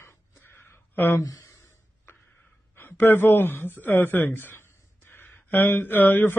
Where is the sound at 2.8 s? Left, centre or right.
Left.